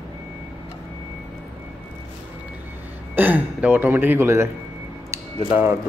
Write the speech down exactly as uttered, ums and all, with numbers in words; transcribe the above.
এটা অটোমেটিকই খুলে যায়, যেটা।